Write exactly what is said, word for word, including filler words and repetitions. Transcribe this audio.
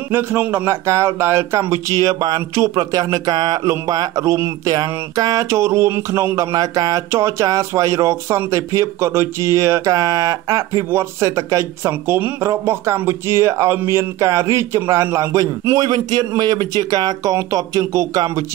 នៅក្នុងដំណាក់កាលដែលកម្ពុជាបានជួបប្រទះនូវការលំបាក រួមទាំងការចូលរួមក្នុងដំណើរការចរចាស្វែងរកសន្តិភាព ក៏ដូចជាការអភិវឌ្ឍសេដ្ឋកិច្ចសង្គមរបស់កម្ពុជាឲ្យមានការរីកចម្រើនឡើងវិញ។ មួយវិញទៀត មេបញ្ជាការកងទ័ពជើងគោកកម្ពុជា